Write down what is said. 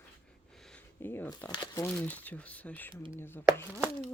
І отак повністю все, що мені заважає.